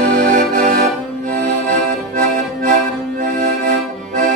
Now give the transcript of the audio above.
(no speech)